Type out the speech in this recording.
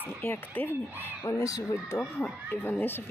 і активні, вони живуть довго і вони живуть.